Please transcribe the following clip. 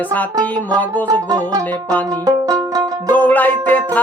ছাতি মগজ গোলে পানি, দৌড়াইতে।